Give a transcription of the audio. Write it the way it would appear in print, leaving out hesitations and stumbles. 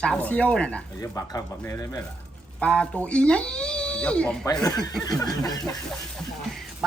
สามเสี่ยวนั่นน่ะ อย่าบักคักบักแน่ได้ไหมล่ะ ปลาตัวอีใหญ่ อย่าปลอมไปเลย